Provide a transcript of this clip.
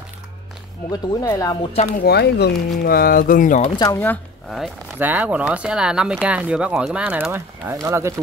Một cái túi này là 100 gói gừng nhỏ bên trong nhá. Đấy, giá của nó sẽ là 50k, nhiều bác hỏi cái mã này lắm ấy. Đấy, nó là cái túi.